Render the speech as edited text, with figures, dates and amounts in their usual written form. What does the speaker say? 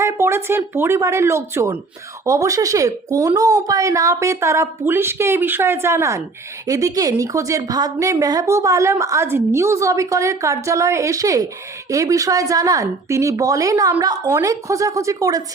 পড়েছেন পরিবারের লোকজন। অবশেষে কোনো উপায় না পেয়ে তারা পুলিশকে এই বিষয়ে জানান। এদিকে নিখোঁজের ভাগ্নে মেহবুব আলম আজ নিউজ অবিকলের কার্যালয়ে এসে এ বিষয়ে জানান। তিনি বলেন, আমরা অনেক খোঁজাখুঁজি করেছি।